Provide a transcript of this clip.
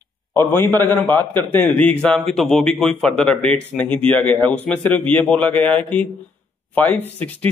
और वहीं पर अगर हम बात करते हैं री एग्जाम की, तो वो भी कोई फर्दर अपडेट्स नहीं दिया गया है। उसमें सिर्फ ये बोला गया है कि 560।